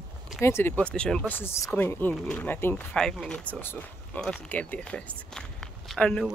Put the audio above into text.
Going to the bus station. Bus is coming in I think 5 minutes or so. I want to get there first. I know.